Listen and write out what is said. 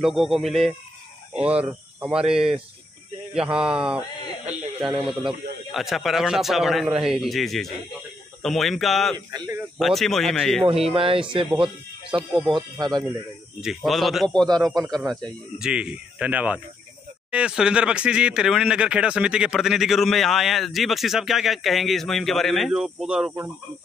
लोगों को मिले और हमारे यहाँ क्या मतलब अच्छा पर्यावरण अच्छा बने रहे। जी जी जी। तो मुहिम का अच्छी मुहिम है, ये मुहिम है, इससे बहुत सबको बहुत फायदा मिलेगा जी। बहुत बहुत सबको पौधारोपण करना चाहिए। जी धन्यवाद। सुरेंद्र बख्शी जी त्रिवेणी नगर खेड़ा समिति के प्रतिनिधि के रूप में यहाँ आए हैं। जी बख्शी साहब, क्या क्या कहेंगे इस मुहिम के बारे में? जो पौधारोपण।